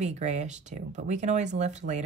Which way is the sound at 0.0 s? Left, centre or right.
Right.